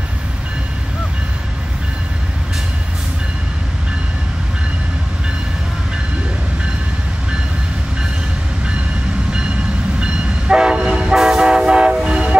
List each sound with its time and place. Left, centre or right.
9.9 s train: centre